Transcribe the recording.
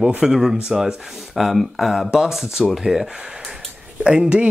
For the room size bastard sword here. Indeed.